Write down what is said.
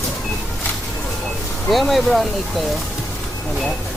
Kuya, may brown egg kayo? Wala.